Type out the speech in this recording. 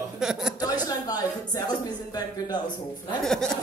Deutschlandweit. Servus, wir sind beim Günther aus Hof, ne?